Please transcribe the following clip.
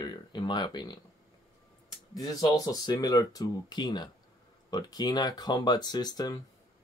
In my opinion. This is also similar to Kina, but Kina combat system.